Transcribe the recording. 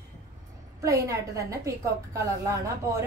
Plain ആയിട്ട് തന്നെ peacock കളറിലാണ്. അപ്പോൾ ഓരോ